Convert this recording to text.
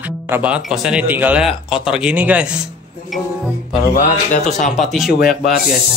Parah banget kosnya nih, tinggalnya kotor gini guys. Parah banget, lihat tuh sampah tisu banyak banget guys.